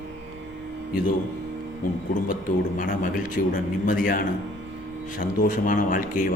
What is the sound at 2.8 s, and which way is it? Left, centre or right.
A man's voice, left.